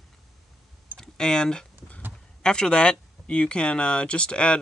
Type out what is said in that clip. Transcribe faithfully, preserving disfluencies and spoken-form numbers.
And after that, you can uh, just add